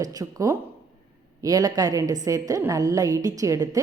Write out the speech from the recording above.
சுக்கும் ஏலக்காய் 2 சேர்த்து நல்லா இடித்து எடுத்து.